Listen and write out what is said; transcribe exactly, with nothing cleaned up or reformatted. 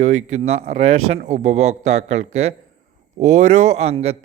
ഉപയോഗിക്കുന്ന റേഷൻ ഉപഭോക്താക്കൾക്ക് ഓരോ അംഗ.